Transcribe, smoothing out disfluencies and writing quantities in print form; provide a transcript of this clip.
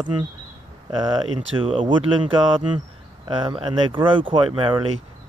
Into a woodland garden, and they grow quite merrily.